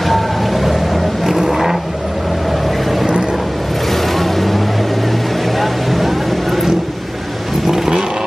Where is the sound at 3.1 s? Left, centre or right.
Right.